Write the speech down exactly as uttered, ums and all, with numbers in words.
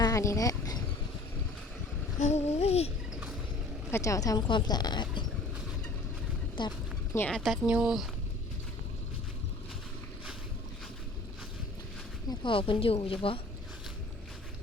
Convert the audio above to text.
นี่แหละ เฮ้ย พระเจ้าทำความสะอาด ตัดหญ้าตัดยุง นี่พ่อเพิ่นอยู่อยู่บ่?